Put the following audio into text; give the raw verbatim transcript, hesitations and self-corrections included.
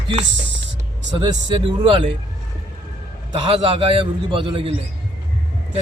तीस सदस्य निवडून आले, दहा जागा या विरोधी बाजूला गेल्या. त्या.